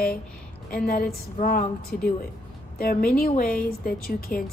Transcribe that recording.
And that it's wrong to do it. There are many ways that you can.